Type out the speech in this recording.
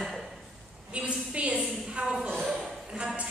He was fierce and powerful and had